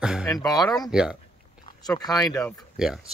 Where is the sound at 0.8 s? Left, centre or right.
Centre.